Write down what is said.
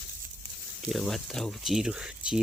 કે બતાવું જીરું.